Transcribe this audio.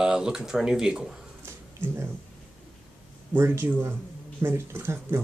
Looking for a new vehicle. And where did you manage to